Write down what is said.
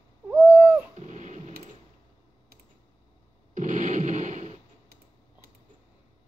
Woo!